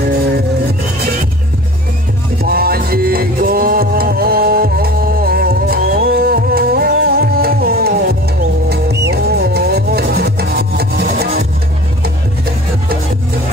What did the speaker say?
Panji.